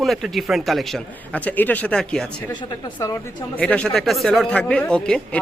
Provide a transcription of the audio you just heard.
একটা different collection. আচ্ছা, এটার সাথে আর কি আছে? এটার সাথে একটা সালোয়ার দিচ্ছি আমরা। এটার সাথে একটা সেলর থাকবে, ওকে।